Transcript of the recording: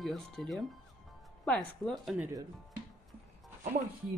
Göstereyim. Bicycle'ı öneriyorum. Ama